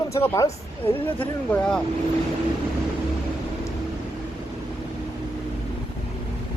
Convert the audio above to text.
제가 알려드리는 거야.